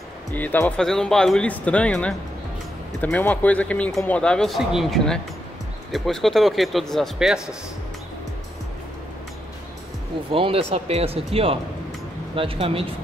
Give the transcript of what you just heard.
E tava fazendo um barulho estranho, né? E também uma coisa que me incomodava é o seguinte, né? Depois que eu troquei todas as peças, o vão dessa peça aqui, ó, praticamente ficou